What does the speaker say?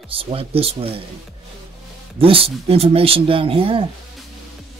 Swipe this way. This information down here.